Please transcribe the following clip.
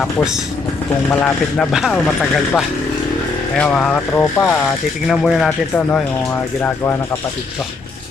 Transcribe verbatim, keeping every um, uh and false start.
Tapos at kung malapit na ba o matagal pa. Ayan mga katropa, ah, titingnan muna natin to, no, yung ah, ginagawa ng kapatid ko.